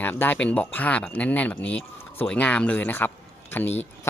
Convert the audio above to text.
ได้เป็นเบาะผ้าแบบแน่น ๆ แบบนี้สวยงามเลยนะครับคันนี้